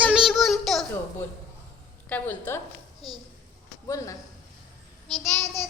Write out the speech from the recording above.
मी बोलतो. हो, बोल. काय बोलतो? बोल ना.